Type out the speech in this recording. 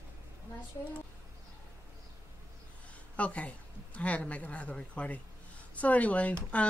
Okay, I had to make another recording. So anyway,